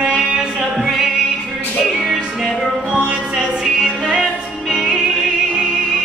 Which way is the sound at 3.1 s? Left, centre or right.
Centre.